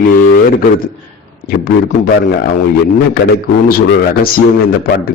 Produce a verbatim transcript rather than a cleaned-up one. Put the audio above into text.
இருக்கிறது. எப்படி இருக்கும் பாருங்க. அவங்க என்ன கிடைக்கும்னு சொல்ற ரகசியங்க இந்த பாட்டு.